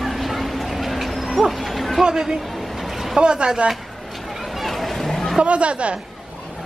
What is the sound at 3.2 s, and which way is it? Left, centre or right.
Speech, right.